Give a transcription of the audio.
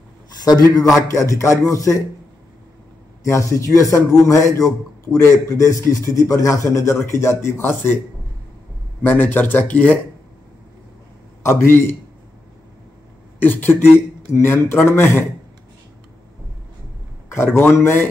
सभी विभाग के अधिकारियों से, यहाँ सिचुएशन रूम है जो पूरे प्रदेश की स्थिति पर जहाँ से नजर रखी जाती है, वहां से मैंने चर्चा की है। अभी स्थिति नियंत्रण में है। खरगोन में।